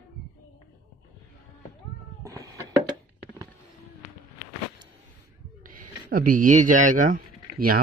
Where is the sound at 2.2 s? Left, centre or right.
Centre.